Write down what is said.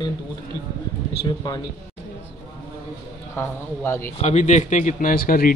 दूध की इसमें पानी। हाँ वो आगे। अभी देखते हैं कितना इसका रीडिंग।